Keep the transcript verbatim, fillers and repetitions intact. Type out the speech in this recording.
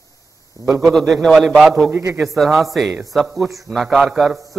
बिल्कुल, तो देखने वाली बात होगी कि किस तरह से सब कुछ नकार कर।